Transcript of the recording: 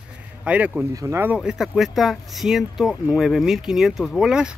Aire acondicionado. Esta cuesta 109,500 bolas.